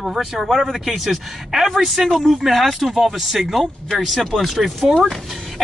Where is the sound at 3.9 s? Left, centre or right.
Centre.